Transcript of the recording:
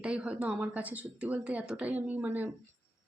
এটাই হয়তো আমার কাছে সত্যি বলতে এতটাই আমি মানে।